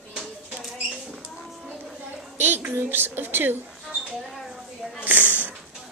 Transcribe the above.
8 groups of 2.